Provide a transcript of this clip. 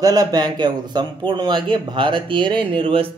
ಮೊದಲ ಬ್ಯಾಂಕ್ ಯಾವುದು? ಸಂಪೂರ್ಣವಾಗಿ ಭಾರತೀಯರೇ ನಿರ್ವಹಿಸ್.